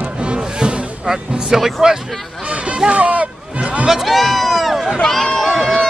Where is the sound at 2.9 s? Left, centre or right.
Right.